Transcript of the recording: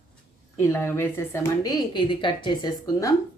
ఇలా వేసేసామండి. ఇంక ఇది కట్ చేసేసుకుందాం.